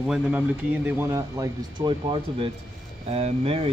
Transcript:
When the Mamlukiyin, they want to like destroy part of it, Mary,